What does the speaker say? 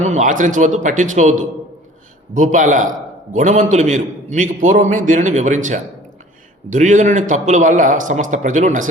నువ్వు ఆచరించవద్దు, పట్టించుకోవద్దు. భూపాల, గుణవంతులు మీరు, మీకు పూర్వమే దీనిని వివరించాను. దుర్యోధనుని తప్పుల వల్ల సమస్త ప్రజలు.